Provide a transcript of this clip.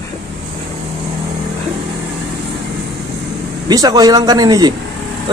Bisa kau hilangkan ini, Ji?